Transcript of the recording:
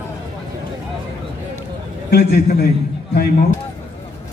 Time out.